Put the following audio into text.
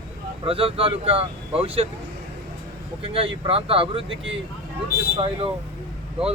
ప్రజల తాలూకా భవిష్యత్తుకి, ముఖ్యంగా ఈ ప్రాంత అభివృద్ధికి పూర్తి స్థాయిలో.